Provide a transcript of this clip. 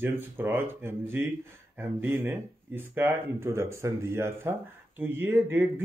James crouch MD ने इसका introduction दिया था। तो ये डेट भी।